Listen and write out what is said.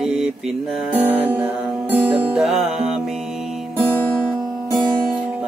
Alipin na ng damdamin.